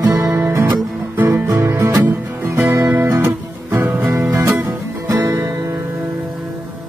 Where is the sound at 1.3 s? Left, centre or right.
Right.